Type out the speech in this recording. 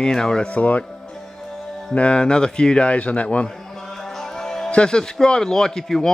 You know what it's like. No, another few days on that one. So subscribe and like if you want.